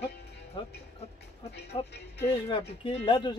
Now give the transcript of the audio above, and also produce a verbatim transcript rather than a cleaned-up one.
Hop, hop, hop, hop, hop. Et je vais appliquer la deuxième.